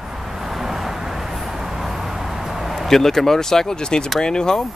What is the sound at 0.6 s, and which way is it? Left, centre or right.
Vehicle, centre.